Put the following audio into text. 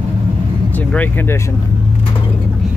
It's in great condition.